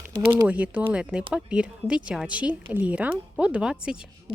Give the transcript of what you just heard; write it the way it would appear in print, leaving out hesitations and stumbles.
Вологий туалетний папір дитячий, ліра по 20.